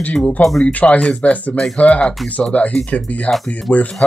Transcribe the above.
Will probably try his best to make her happy so that he can be happy with her.